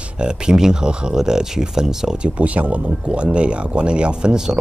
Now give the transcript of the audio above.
平平和和的去分手，就不像我们国内啊，国内要分手的。